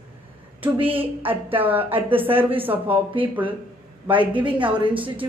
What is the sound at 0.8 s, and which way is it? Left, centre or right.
Speech, centre.